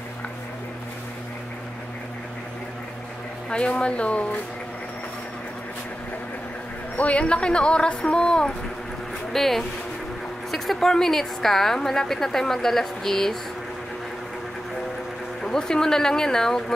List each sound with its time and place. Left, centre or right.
3.4 s speech: centre
7.0 s speech: left
9.3 s a woman's voice: centre
15.4 s a woman's voice: centre